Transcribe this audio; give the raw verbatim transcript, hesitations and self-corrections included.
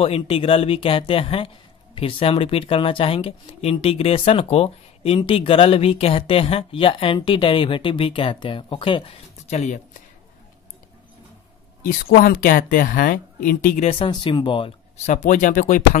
Integral भी कहते हैं। फिर से हम रिपीट करना चाहेंगे, इंटीग्रेशन को इंटीग्रल भी कहते हैं या एंटी डेरिवेटिव भी कहते हैं। ओके, तो चलिए इसको हम कहते हैं integration symbol. Suppose यहाँ पे कोई।